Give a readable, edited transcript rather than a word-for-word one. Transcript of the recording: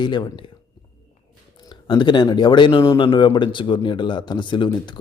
చేయలేమండి. అందుకనే అన్నాడు, ఎవడైనా నన్ను వెంబడించగోరిన యెడల తన సిలువను ఎత్తుకో.